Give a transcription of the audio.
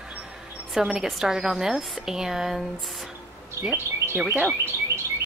So I'm going to get started on this, and yep, here we go.